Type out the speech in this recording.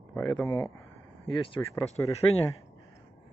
Поэтому есть очень простое решение.